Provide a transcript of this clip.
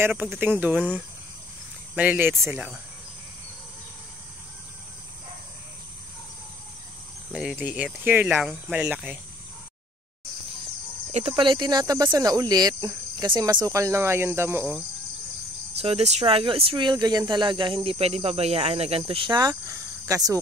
Pero pagdating dun, maliliit sila. Oh. Maliliit. Here lang, malalaki. Ito pala tinatabasan na ulit kasi masukal na nga yung damo, oh. So the struggle is real. Ganyan talaga. Hindi pwedeng pabayaan na ganito siya kasukal.